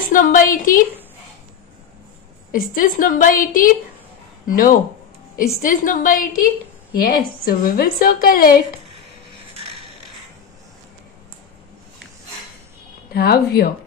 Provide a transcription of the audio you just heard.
Number 18? Is this number 18? No. Is this number 18? Yes, so we will circle it. Now here.